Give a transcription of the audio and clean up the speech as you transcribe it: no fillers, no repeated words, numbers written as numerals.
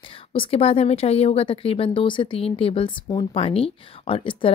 उसके बाद हमें चाहिए होगा तकरीबन 2 से 3 टेबल स्पून पानी और इस तरह।